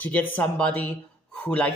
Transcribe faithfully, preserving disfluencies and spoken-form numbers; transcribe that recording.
To get somebody who likes